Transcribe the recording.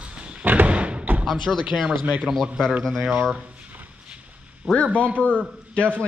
I'm sure the camera's making them look better than they are. Rear bumper definitely